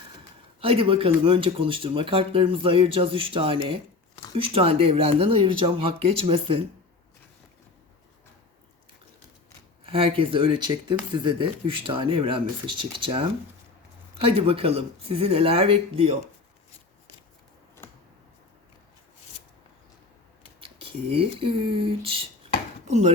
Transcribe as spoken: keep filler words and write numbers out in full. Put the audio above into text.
Hadi bakalım, önce konuşturma kartlarımızı ayıracağız üç tane. üç tane de evrenden ayıracağım, hak geçmesin. Herkese öyle çektim. Size de üç tane evren mesajı çekeceğim. Hadi bakalım sizi neler bekliyor. iki, üç. Bunları